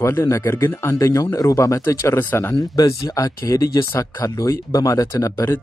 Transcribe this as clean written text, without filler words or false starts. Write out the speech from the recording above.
ነገር ግን አንደኛውን ሩብ ዓመት ጨርሰናል፣ በዚህ አካሄድ ይሳካል ወይ በማለት ነበር።